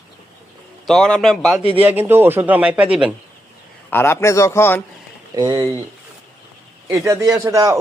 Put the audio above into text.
তখন আপনি বালতি দিয়ে কিন্তু ওষুধটা মাইপা দিবেন। আর আপনি যখন এই এটা দিয়ে সেটা।